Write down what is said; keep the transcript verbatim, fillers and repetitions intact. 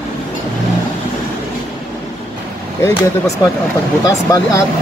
Okay, ganito pa spark ang pagbutas. Bali at